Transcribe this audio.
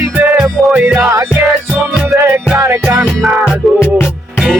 পইরা কে শুনবে কার কান্না গো।